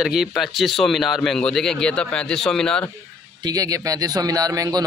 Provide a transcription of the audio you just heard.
की 2500 मीनार मैंगो। देखिए ये था 3500 मीनार, ठीक है, ये 3500 मीनार मैंगो।